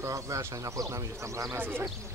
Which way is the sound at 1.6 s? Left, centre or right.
Right.